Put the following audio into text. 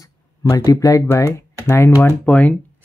multiplied by 91.